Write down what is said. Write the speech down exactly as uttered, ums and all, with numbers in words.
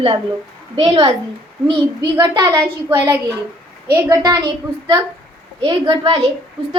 लागलो. बेल वाजली. मी बी गटाला शिकवायला गेले. ए गटाने पुस्तक ए गटवाले पुस्तक.